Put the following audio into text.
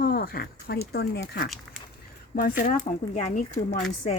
อค่ะ ข้อที่ต้นเนี่ยค่ะ มอนสเตอร่าของคุณยายนี่คือมอนสเต